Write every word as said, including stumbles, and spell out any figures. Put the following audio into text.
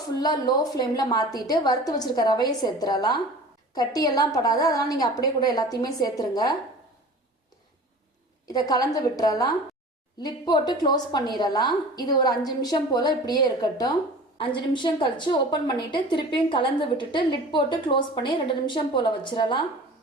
ஃபுல்லாக லோ ஃப்ளேமில் மாற்றிட்டு வறுத்து வச்சிருக்க ரவையை சேர்த்துடலாம். கட்டியெல்லாம் படாது, அதனால் நீங்கள் அப்படியே கூட எல்லாத்தையுமே சேர்த்துருங்க. இதை கலந்து விட்டுறலாம். லிட் போட்டு க்ளோஸ் பண்ணிடலாம். இது ஒரு அஞ்சு நிமிஷம் போல் இப்படியே இருக்கட்டும். அஞ்சு நிமிஷம் கழித்து ஓப்பன் பண்ணிவிட்டு திருப்பியும் கலந்து விட்டுட்டு லிட் போட்டு க்ளோஸ் பண்ணி ரெண்டு நிமிஷம் போல் வச்சிடலாம்.